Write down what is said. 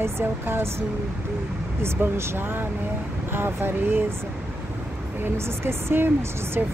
Mas é o caso de esbanjar, né, a avareza, nos esquecermos de ser.